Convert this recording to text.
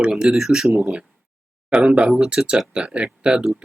করলাম যদি সুষম হয়, কারণ বাহু হচ্ছে চারটা, একটা, দুটা।